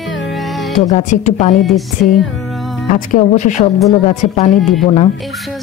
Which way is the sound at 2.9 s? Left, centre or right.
Left.